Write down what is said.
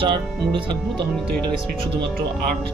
Start মোডে থাকবো তখন কিন্তু এটার স্পিড শুধুমাত্র 8।